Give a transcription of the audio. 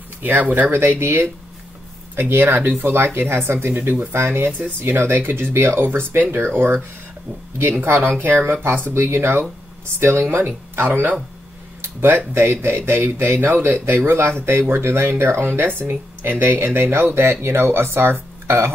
Yeah, whatever they did, again, I do feel like it has something to do with finances. You know, they could just be an overspender or getting caught on camera, possibly, you know, stealing money. I don't know. But they know that they realize that they were delaying their own destiny, and they know that, you know, a